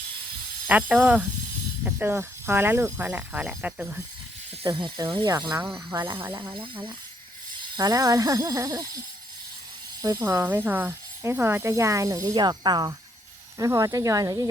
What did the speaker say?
ตาโต ตาโตพอแล้วลูกพอละพอละตาโต ตาโตตาโตไม่หยอกน้องละพอละพอละพอละพอละ พอแล้วพอแล้ว ไม่พอไม่พอ ไม่พอจะยายหนูจะหยอกต่อ ไม่พอจะยายหนูจะ